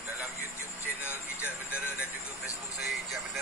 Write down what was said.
Dalam YouTube channel Ijat Bendera dan juga Facebook saya Ijat Bendera.